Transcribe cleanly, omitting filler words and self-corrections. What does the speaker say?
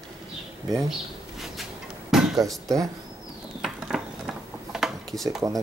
Bien, acá está. Aquí se conecta.